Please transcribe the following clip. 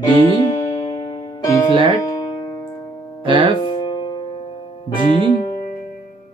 D, E flat, F, G।